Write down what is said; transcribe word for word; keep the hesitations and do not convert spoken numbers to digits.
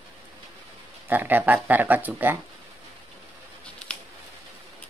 Terdapat barcode juga.